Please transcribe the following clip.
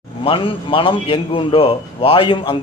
மண் மனம் எங்குண்டோ வாயும் அங்கு.